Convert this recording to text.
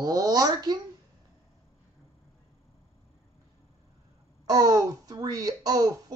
Larkin. 0304.